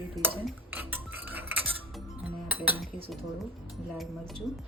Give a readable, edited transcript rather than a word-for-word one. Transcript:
લીધી છે અને આપણે નાખીશું થોડું લાલ મરચું.